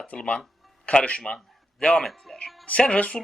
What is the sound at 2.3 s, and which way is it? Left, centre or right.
Music, centre.